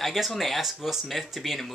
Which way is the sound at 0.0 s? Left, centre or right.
Centre.